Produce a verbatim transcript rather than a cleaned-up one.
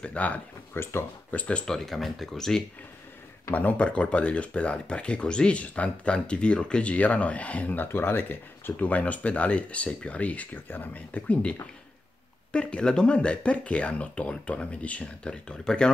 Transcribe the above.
Ospedali. Questo, questo è storicamente così, ma non per colpa degli ospedali, perché così ci sono tanti, tanti virus che girano, è naturale che se tu vai in ospedale sei più a rischio, chiaramente. Quindi perché, la domanda è: perché hanno tolto la medicina del territorio? Perché hanno